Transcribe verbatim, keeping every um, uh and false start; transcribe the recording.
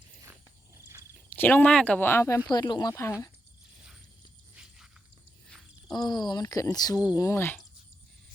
สิลงมากับบ่เอาแพมเพิร์สลูกมาพัง โอ้ มันขึ้นสูงเลย